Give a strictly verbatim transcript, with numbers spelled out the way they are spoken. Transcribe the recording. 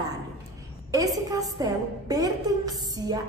Esse castelo pertencia